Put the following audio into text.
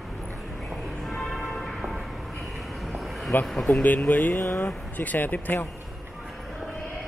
Vâng, và cùng đến với chiếc xe tiếp theo.